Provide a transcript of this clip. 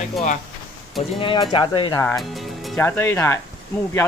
过来，我今天要夹这一台，夹这一台，目标。